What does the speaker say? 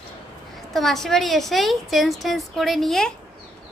তো মাসির বাড়ি এসেই চেঞ্জ টেঞ্জ করে নিয়ে।